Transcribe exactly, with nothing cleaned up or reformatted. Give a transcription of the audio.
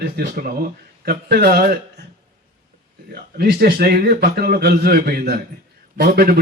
తీసుకున్నాము. కరెక్ట్గా రిజిస్ట్రేషన్ అయ్యింది, పక్కనలో కన్జ్యూమ్ అయిపోయింది. దాన్ని మగబిడ్డ.